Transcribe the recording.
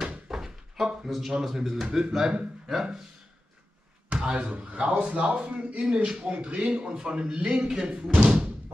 Hopp, wir müssen schauen, dass wir ein bisschen im Bild bleiben. Ja? Also rauslaufen, in den Sprung drehen und von dem linken Fuß.